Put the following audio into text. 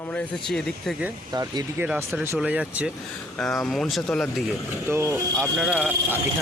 আমরা এসেছি এদিক থেকে, তার এদিকে রাস্তাটা চলে যাচ্ছে মনসাতলার দিকে। তো আপনারা এখান